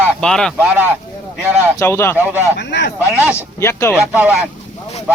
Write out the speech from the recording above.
12. 12, 13. 14. 14, 50. 51. 51.